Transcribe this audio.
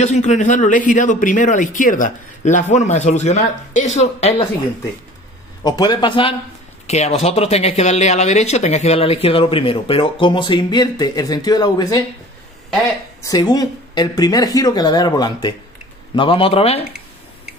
Sincronizarlo le he girado primero a la izquierda. La forma de solucionar eso es la siguiente. Os puede pasar que a vosotros tengáis que darle a la derecha, tengáis que darle a la izquierda lo primero, pero como se invierte el sentido de la VC es según el primer giro que le dé al volante. Nos vamos otra vez.